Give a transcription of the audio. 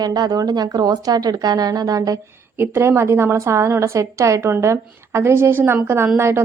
വേണ്ട, അതുകൊണ്ട് ഞങ്ങൾക്ക് റോസ്റ്റായിട്ട് എടുക്കാനാണ്. അതാണ്ട് ഇത്രയും മതി. നമ്മളെ സാധനം ഇവിടെ സെറ്റായിട്ടുണ്ട്. അതിനുശേഷം നമുക്ക് നന്നായിട്ട്.